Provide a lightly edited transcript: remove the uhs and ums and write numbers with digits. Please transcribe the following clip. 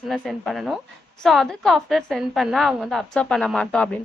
Send பண்ணணும். So அதுக்கு after send பண்ணால் அவங்க வந்து அப்சர்வ் பண்ண மாட்டோம் அப்படின்னு.